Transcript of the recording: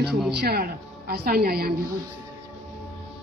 Nti omukyala asaanye ayambibwe.